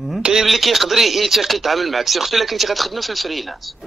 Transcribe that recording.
كاين اللي كيقدر يتيق يتعامل معاك، surtout الا كنتي غتخدم في ال freelance.